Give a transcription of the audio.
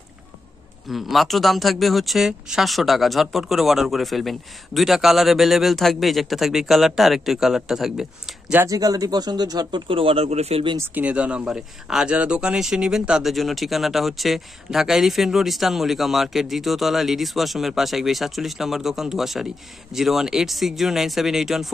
মাত্র দাম থাকবে হচ্ছে 700 টাকা। ঝটপট করে অর্ডার করে ফেলবেন। দুইটা কালার অ্যাভেলেবেল থাকবে, এই যে একটা থাকবে এই কালারটা, আর একটা কালারটা থাকবে। যার যে কালারটি পছন্দ ঝটপট করে অর্ডার করে ফেলবেন স্ক্রিনে দেওয়া নাম্বারে। আর যারা দোকানে এসে নেবেন তাদের জন্য ঠিকানাটা হচ্ছে Dhaka Elephant Road, Eastern Mallika Market, দ্বিতীয় তলা, লেডিস ওয়াশরুমের পাশে 1/47 নম্বর দোকান, দোয়াশাড়ি। 018609781।